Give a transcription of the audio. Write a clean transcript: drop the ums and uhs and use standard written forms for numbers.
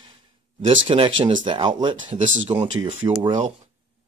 This connection is the outlet. This is going to your fuel rail.